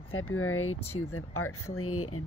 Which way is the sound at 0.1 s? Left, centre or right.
Left.